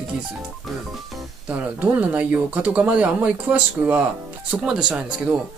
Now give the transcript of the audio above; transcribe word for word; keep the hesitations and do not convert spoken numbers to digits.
ギース。うん。だから、どんな内容かとかまであんまり詳しくは、そこまでは知らないんですけど、